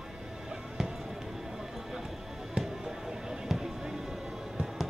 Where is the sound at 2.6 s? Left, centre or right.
Centre.